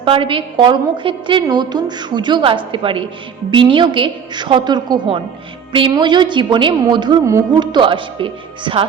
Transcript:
বাড়বে, কর্মক্ষেত্রে নতুন সুযোগ আসতে পারে, বিনিয়োগে সতর্ক হন। প্রেমজ জীবনে মধুর মুহূর্ত আসবে।